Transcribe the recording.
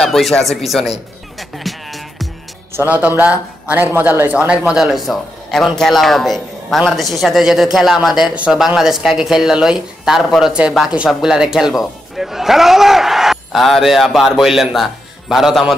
বসে আছে পিছনে। শোনো, তোমরা অনেক মজা লইছো, অনেক মজা লইছো। এখন খেলা হবে বাংলাদেশের সাথে, যেহেতু খেলা আমাদের, সো বাংলাদেশকে আগে খেললে লই, তারপর হচ্ছে বাকি সবগুলারে খেলবো। খেলা হবে। আরে আবার বললেন না, ভারত আমাদের।